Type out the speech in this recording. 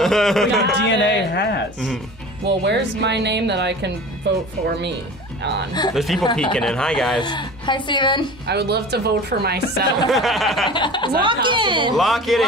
Your DNA has. Well, where's my name that I can vote for me on? There's people peeking in. Hi, guys. Hi, Steven. I would love to vote for myself. Lock in. Lock it